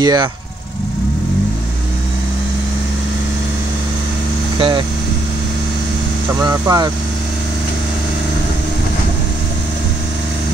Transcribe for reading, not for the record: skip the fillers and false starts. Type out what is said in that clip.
Yeah. Okay. Tamron R5.